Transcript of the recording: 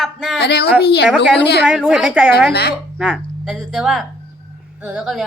บนะ แสดงว่าพี่เหียน แต่ว่าแกรู้ใช่ไหมรู้เหตุเป็นใจไหม เห็นไหม น่ะ แต่ว่า เออแล้วก็แล้ว